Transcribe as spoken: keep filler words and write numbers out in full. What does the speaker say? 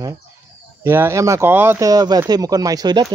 Đấy. Thì à, em mà có về thêm một con máy xới đất.